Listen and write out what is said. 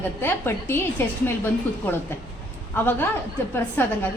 ಆಗುತ್ತೆ, ಪಟ್ಟಿ ಚೆಸ್ಟ್ ಮೇಲೆ ಬಂದು ಕೂತ್ಕೊಳ್ಳುತ್ತೆ. ಅವಾಗ ಪ್ರೆಸ್ ಆದಂಗೆ.